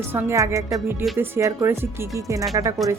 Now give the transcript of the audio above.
সঙ্গে আগে একটা ভিডিওতে শেয়ার করেছি কি কি কেনাকাটা করেছি।